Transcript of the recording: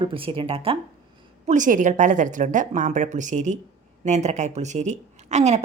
പുളിശ്ശേരി ഉണ്ടാക്കാം. പുളിശ്ശേരികൾ പലതരത്തിലുണ്ട്. മാമ്പഴ പുളിശ്ശേരി, നേന്ത്രക്കായ പുളിശ്ശേരി, അങ്ങനെ.